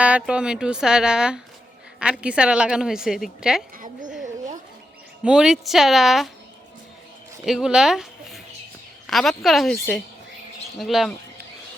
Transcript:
Tomato চারা, আর কি চারা লাগানো হয়েছে এদিকটায়, মরিচ চারা, এগুলা আবাদ করা হয়েছে। এগুলা।